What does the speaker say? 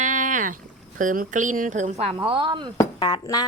เพิ่มกลิ่นเพิ่มความหอมราดหน้า